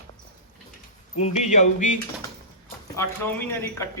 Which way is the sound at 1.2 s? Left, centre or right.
Left.